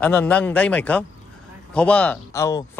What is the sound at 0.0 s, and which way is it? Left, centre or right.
Speech, centre.